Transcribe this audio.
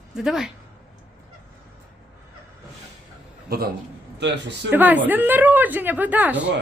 Да давай. Богдан, те, що сил немає, Давай, з днем народження, Богдаш! Давай.